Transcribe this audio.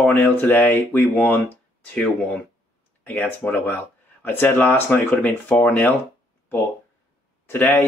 4-0 today. We won 2-1 against Motherwell. I said last night it could have been 4-0, but today.